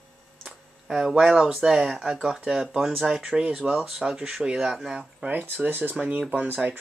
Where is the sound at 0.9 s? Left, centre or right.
Centre.